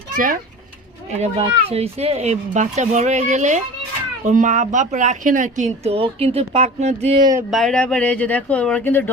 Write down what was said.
বাচ্চা, এটা বাচ্চা হয়েছে। এই বাচ্চা বড় হয়ে গেলে ওর মা বাপ রাখে না, কিন্তু ও কিন্তু পাখনা দিয়ে বাইরে আবার এই যে দেখো ওরা কিন্তু।